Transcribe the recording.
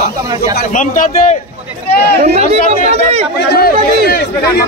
ममता दे।